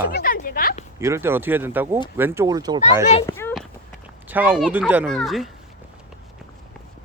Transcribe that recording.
11단지가? 이럴 땐 어떻게 해야 된다고? 왼쪽 오른쪽을 봐야 돼. 차가 오든지 안 오는지.